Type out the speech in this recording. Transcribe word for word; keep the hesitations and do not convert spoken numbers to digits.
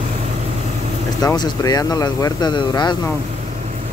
Estamos sprayando las huertas de durazno.